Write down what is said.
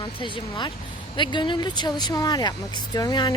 Avantajım var ve gönüllü çalışmalar yapmak istiyorum. Yani.